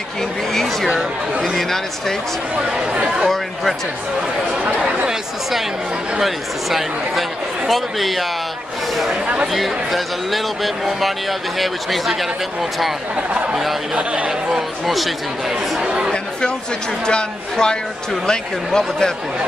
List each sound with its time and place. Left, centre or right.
0.5 s speech: centre
2.5 s speech: right
4.7 s speech: centre
6.1 s speech: centre
13.1 s speech: right
14.5 s speech: centre
15.8 s chatter: right
16.1 s chatter: left
17.0 s speech: centre